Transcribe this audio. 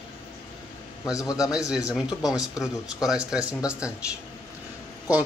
Mas eu vou dar mais vezes, é muito bom esse produto, os corais crescem bastante.